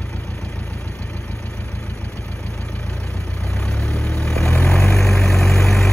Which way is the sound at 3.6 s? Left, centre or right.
Centre.